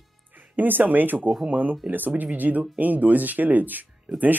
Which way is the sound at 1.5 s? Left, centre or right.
Right.